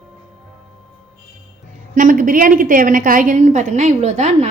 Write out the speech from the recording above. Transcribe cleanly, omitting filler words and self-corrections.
நமக்கு பிரியாணிக்கு தேவையான காய்கறின்னு பார்த்தீங்கன்னா இவ்வளோ தான்.